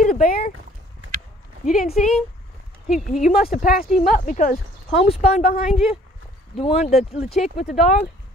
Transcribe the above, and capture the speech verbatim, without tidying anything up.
The bear? You didn't see him? He, you must have passed him up because Homespun behind you, the one, the, the chick with the dog.